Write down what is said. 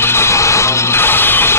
(no speech)